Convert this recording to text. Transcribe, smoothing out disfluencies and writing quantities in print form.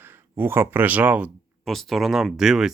Вуха прижав, по сторонам дивиться.